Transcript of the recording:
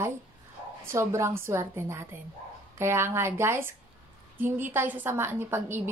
Sobrang swerte natin. Kaya nga guys, hindi tayo sasamaan ni Pag-ibig.